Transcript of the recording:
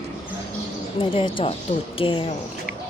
ไม่ได้เจาะตูดแก้ว